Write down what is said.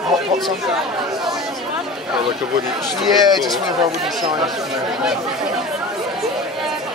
Hot pot sign? Like a wooden... Yeah, just one of our wooden signs.